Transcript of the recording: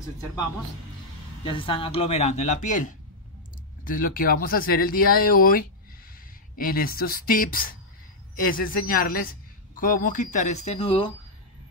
Si observamos, ya se están aglomerando en la piel. Entonces lo que vamos a hacer el día de hoy en estos tips es enseñarles cómo quitar este nudo.